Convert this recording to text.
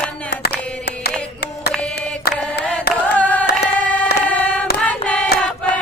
तेरे कुएं के।